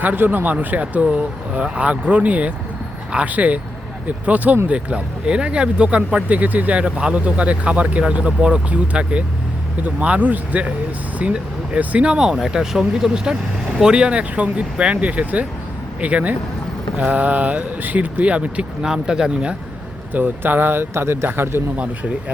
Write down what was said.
দেখার জন্য মানুষ এত আগ্রহ নিয়ে আসে, প্রথম দেখলাম। এর আগে আমি দোকানপাট দেখেছি যে একটা ভালো দোকানে খাবার কেনার জন্য বড় কিউ থাকে, কিন্তু মানুষ সিনেমাও না, একটা সঙ্গীত অনুষ্ঠান, কোরিয়ান এক সঙ্গীত ব্যান্ড এসেছে এখানে, শিল্পী, আমি ঠিক নামটা জানি না, তো তারা তাদের দেখার জন্য মানুষের।